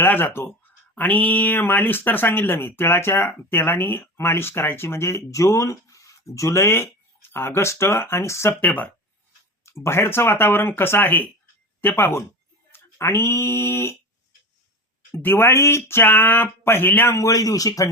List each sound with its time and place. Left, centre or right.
0.0 s speech: left
8.6 s speech: left
9.6 s speech: left
15.1 s speech: left
17.2 s speech: left